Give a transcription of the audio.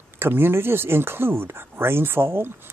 Communities include Rainfall,